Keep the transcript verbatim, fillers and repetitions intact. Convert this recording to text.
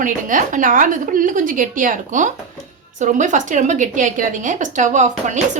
பண்ணிவிடுங்க. அந்த ஆறுனதுக்கப்புறம் இன்னும் கொஞ்சம் கெட்டியாக இருக்கும். ஸோ ரொம்ப ஃபஸ்ட்டு ரொம்ப கெட்டியாக்கிறாதீங்க. இப்போ ஸ்டவ் ஆஃப் பண்ணி.